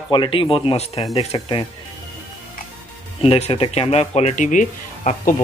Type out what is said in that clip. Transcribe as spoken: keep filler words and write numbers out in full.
Quality बहुत मस्त है, देख सकते हैं देख सकते हैं कैमरा क्वालिटी भी आपको।